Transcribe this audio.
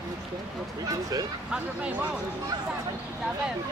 We can sit.